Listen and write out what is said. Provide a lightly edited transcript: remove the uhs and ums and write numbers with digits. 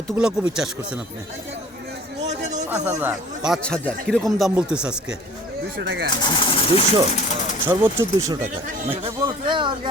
কতগুলো কপি চাষ করছেন আপনি? 5000। 5000। কিরকম দাম বলতেছে আজকে? 200 টাকা। 200, সর্বোচ্চ 200 টাকা। বলছে।